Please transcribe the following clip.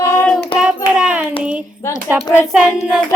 वाळू कापराणी भक्ता प्रसन्न.